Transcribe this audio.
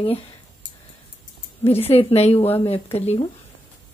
मेरे से इतना ही हुआ, मैं अब कर ली हूँ।